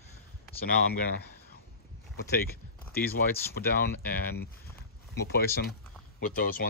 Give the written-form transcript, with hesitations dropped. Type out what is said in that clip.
So now I'm gonna take these lights down and replace them with those ones.